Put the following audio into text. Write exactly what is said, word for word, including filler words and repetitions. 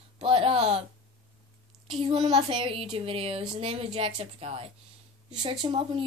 But, uh, he's one of my favorite YouTube videos. His name is Jacksepticeye. You search him up on